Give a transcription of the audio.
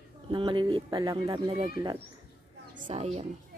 Nang maliliit pa lang, dami nalaglag. Sayang.